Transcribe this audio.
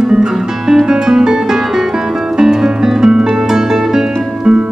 (no speech)